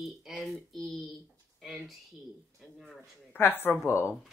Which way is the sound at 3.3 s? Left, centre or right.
Left.